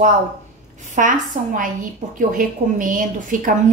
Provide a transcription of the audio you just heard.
Façam aí, porque eu recomendo, fica